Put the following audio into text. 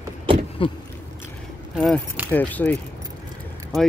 KFC. I